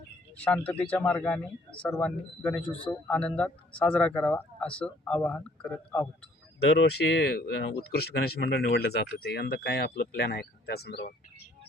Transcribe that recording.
शांततेच्या मार्गाने सर्वांनी गणेशोत्सव आनंदात साजरा करावा असं आवाहन करत आहोत. दरवर्षी उत्कृष्ट गणेश मंडळ निवडले जात होते, यंदा काय आपलं प्लॅन आहे का त्या संदर्भात?